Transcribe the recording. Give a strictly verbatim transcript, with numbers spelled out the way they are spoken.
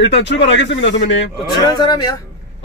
일단 출발하겠습니다, 선배님. 또 친한 사람이야.